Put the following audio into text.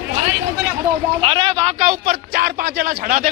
अरे वहां का ऊपर 4-5 जना चढ़ा दे।